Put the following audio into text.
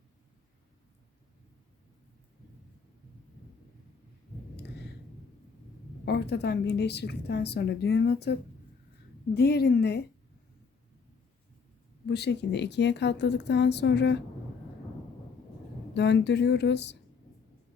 Ortadan birleştirdikten sonra düğüm atıp diğerinde bu şekilde ikiye katladıktan sonra döndürüyoruz.